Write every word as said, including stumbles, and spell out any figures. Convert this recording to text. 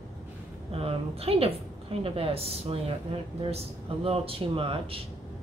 Um, kind of, kind of at a slant. There's a little too much.